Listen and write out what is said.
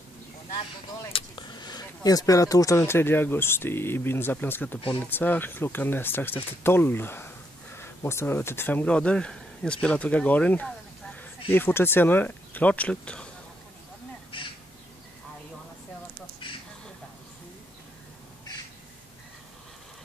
Inspelat torsdagen den 3 augusti i byn Zapljanska Toponica. Klockan är strax efter 12. Måste vara 35 grader. Inspelat av Gagarin. Vi fortsätter senare. Klart slut.